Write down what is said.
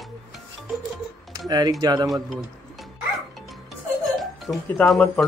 Eric ज़्यादा मत बोल, तुम किताब मत पढ़ो।